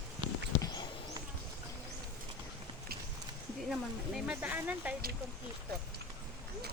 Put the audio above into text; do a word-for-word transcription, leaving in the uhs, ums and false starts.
Hindi naman May madaanan tayo dito kipot.